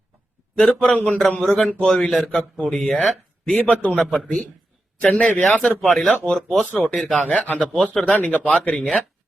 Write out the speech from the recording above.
திருப்பரங்குன்றம் முருகன் கோவில இருக்கக்கூடிய தீபத்தூணை பத்தி சென்னை வியாசர்பாடியில ஒரு போஸ்டர் ஒட்டியிருக்காங்க. அந்த போஸ்டர் தான் நீங்க பாக்குறீங்க.